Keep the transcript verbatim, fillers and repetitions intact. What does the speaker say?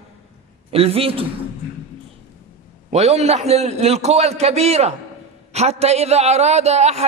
الفيتو، ويمنح للقوى الكبيرة، حتى إذا أراد أحد.